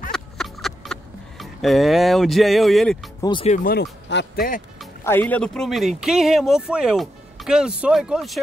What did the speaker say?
É, um dia eu e ele fomos remando até a ilha do Prumirim. Quem remou foi eu. Cansou e quando chegou